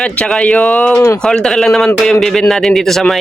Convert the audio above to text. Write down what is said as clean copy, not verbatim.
At saka yung holder lang naman po yung bibend natin dito sa may